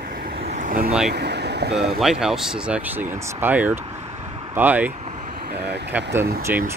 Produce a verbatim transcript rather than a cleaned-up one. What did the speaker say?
And then like the lighthouse is actually inspired by uh, Captain James.